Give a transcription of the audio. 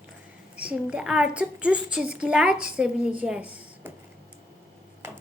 Şimdi artık düz çizgiler çizebileceğiz.